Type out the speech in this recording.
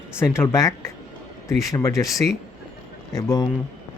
Central back, 30 নম্বর jersey এবং।